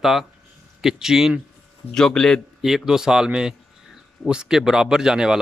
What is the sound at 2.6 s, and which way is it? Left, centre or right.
A man's voice, centre.